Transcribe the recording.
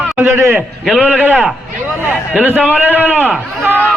రెడ్డి గెలవాలి కదా, గెలుస్తామా లేదా మనం?